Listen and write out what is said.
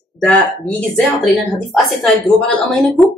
ده بيجي إزاي؟ عن طريق ان أنا هضيف acetyl group على ال amino group.